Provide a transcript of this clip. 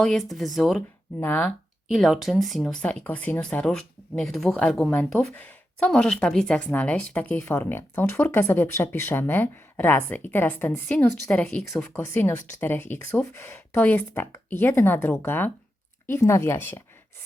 Jest wzór na iloczyn sinusa i kosinusa różnych dwóch argumentów, co możesz w tablicach znaleźć w takiej formie. Tą czwórkę sobie przepiszemy razy. I teraz ten sinus 4x, cosinus 4x to jest tak, 1 druga i w nawiasie.